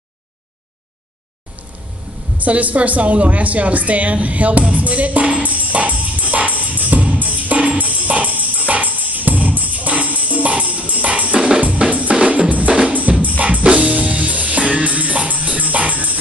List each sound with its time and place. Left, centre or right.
2.3 s a woman's voice: right
5.4 s music: right
7.5 s music: right
7.8 s music: right
12.1 s drum: right
12.4 s music: right
13.1 s music: right
13.4 s music: right
15.2 s dog: right